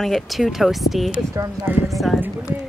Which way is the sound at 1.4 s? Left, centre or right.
Right.